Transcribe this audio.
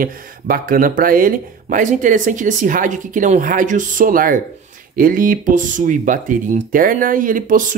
Bacana para ele. Mas o interessante desse rádio aqui é que ele é um rádio solar. Ele possui bateria interna e ele possui